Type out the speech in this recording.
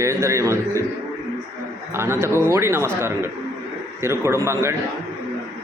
எழுந்தருளியவனுக்கு அனந்த கோடி நமஸ்காரங்கள். திருக்குடும்பங்கள்.